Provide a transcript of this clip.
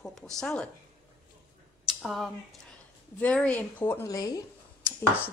Pawpaw salad. Very importantly is